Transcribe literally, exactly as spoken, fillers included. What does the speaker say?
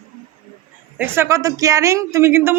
দেখছো কত কেয়ারিং তুমি কিন্তু।